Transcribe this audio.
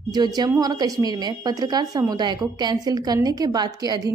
जो जम्मू और कश्मीर में पत्रकार समुदाय को कैंसिल करने के बाद के अधीन।